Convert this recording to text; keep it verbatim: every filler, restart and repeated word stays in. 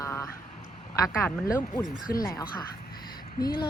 อากาศมันเริ่มอุ่นขึ้นแล้วค่ะ นี่เล